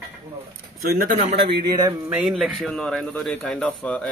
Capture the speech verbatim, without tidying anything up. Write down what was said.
So ഇന്നത്തെ നമ്മുടെ വീഡിയോയുടെ മെയിൻ ലക്ഷ്യം എന്ന് പറയുന്നത് ഒരു കൈൻഡ് ഓഫ്.